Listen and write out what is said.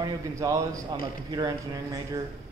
Antonio Gonzalez. I'm a computer engineering major.